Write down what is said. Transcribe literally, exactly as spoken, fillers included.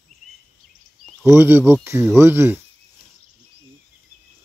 Haydi Baki, haydi.